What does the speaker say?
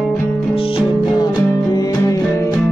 I should not be.